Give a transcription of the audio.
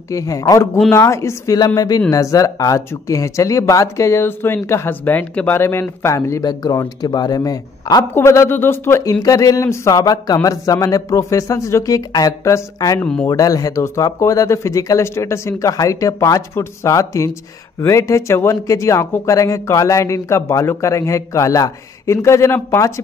हैं और गुनाह इस फिल्म में भी नजर आ चुके हैं। चलिए बात किया जाए दोस्तों इनका हस्बैंड के बारे में and family background के बारे में। आपको बता दूं दोस्तों इनका रियल नेम सबा कमर ज़मान है। प्रोफेशन से जो कि एक actress and model है। दोस्तों आपको बता दूं फिजिकल स्टेटस इनका हाइट है 5 foot 7 inch, wait है 54 kg, आंखों का रंग है काला एंड इनका बालों का रंग है काला। इनका जन्म 5